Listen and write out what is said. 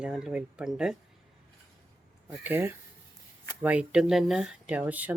നല്ല വലിപ്പമുണ്ട്. ഓക്കെ, വൈറ്റും തന്നെ അത്യാവശ്യം.